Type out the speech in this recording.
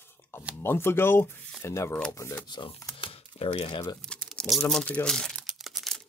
A month ago and never opened it. So there you have it. Was it a month ago?